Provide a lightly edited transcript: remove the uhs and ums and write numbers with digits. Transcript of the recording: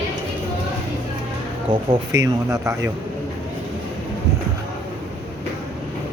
Ko-coffee muna tayo.